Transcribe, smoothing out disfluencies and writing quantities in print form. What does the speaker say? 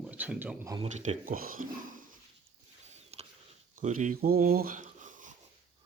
천정 마무리됐고, 그리고.